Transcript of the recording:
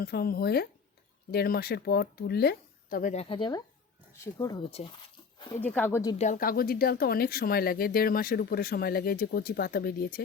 Confirm হয়ে 1.5 মাসের পর তুললে তবে দেখা যাবে শিকড় হয়েছে। এই যে কাগজির ডাল, কাগজির ডাল তো অনেক সময় লাগে, 1.5 মাসের উপরে সময় লাগে। এই যে কচি পাতা বেরিয়েছে।